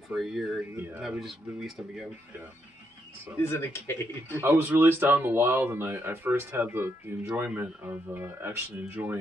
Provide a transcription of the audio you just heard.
For a year, and now we just released him again. Yeah. So he's in a cage. I was released out in the wild, and I first had the enjoyment of actually enjoying.